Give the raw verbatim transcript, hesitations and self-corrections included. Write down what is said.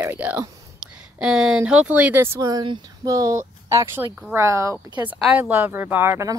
There we go. And hopefully this one will actually grow because I love rhubarb and I'm